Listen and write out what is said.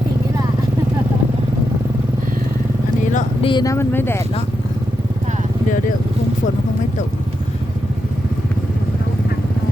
สิ่งนี้ล่ะ อันนี้เราดีนะมันไม่แดดเนาะ ค่ะ เดี๋ยวคงฝนคงไม่ตก